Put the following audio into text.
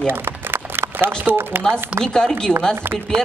Так что у нас не корги, у нас теперь первое.